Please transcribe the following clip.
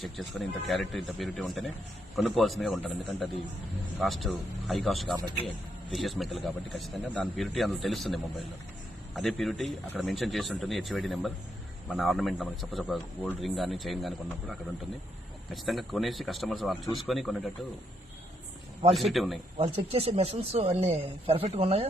Check చేసుకొని ఇంత carrot, ఇంత ప్యూరిటీ ఉంటేనే కొనుక్కోవాల్సిందిగా ఉంటారు. ఎందుకంటే అది cost, high cost కాబట్టి, ప్రీషియస్ మెటల్ కాబట్టి ఖచ్చితంగా దాని ప్యూరిటీ అందులో తెలుస్తుంది మొబైల్లో. అదే ప్యూరిటీ అక్కడ మెన్షన్ చేసి ఉంటుంది. హెచ్యుఐడి నెంబర్, మన ornament number. Suppose ఒక గోల్డ్ రింగ్ కానీ చైన్ కానీ కొన్నప్పుడు అక్కడ ఉంటుంది. ఖచ్చితంగా కొనేసి కస్టమర్స్ వాళ్ళు చూసుకొని కొనేటట్టు ఫెసిలిటీ ఉన్నాయి. వాళ్ళు చెక్ చేసే మెషిన్స్ అన్ని పర్ఫెక్ట్ గా ఉన్నాయా?